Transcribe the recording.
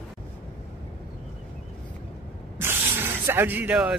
How'd you know I